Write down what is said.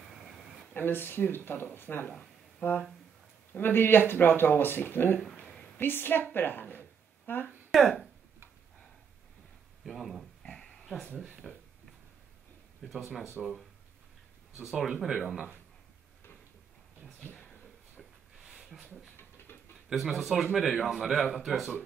Nej men sluta då, snälla. Va? Ja, men det är ju jättebra att du har åsikter, men vi släpper det här nu. Va? Johanna. Rasmus? Vet du vad som är så sorgligt med dig, Johanna? Rasmus? Rasmus? Det som är så sorgligt med dig, Johanna, det är att du är så